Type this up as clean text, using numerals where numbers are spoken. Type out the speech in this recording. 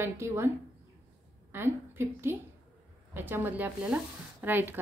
21 and 50 याच्यामधले आपल्याला right.